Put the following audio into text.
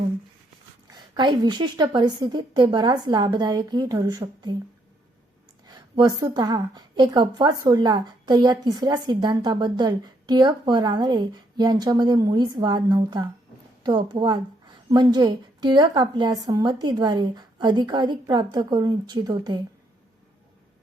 काही विशिष्ट परिस्थितीत ते बराच लाभदायकही ठरू शकते. वस्तुतः एक अपवाद सोडला तर या तिसऱ्या सिद्धांताबद्दल टिळक व रानडे यांच्यामध्ये मुळीच वाद नव्हता. तो अपवाद म्हणजे टिळक आपल्या संमतीद्वारे अधिकाधिक प्राप्त करू इच्छित होते.